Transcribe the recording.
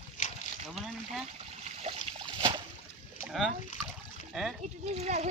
হ্যাঁ।